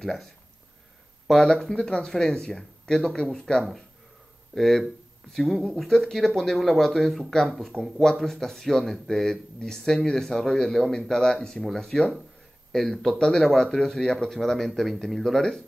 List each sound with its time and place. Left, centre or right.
0.0 s speech: centre
1.4 s speech: centre
4.6 s speech: centre